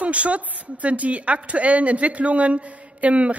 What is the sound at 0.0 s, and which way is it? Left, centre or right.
Speech, right.